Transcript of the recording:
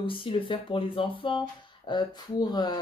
Aussi le faire pour les enfants, pour